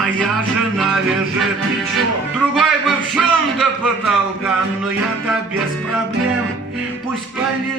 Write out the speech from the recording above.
Моя жена лежит, другой бы в шум до потолка, но я-то без проблем, пусть полежит.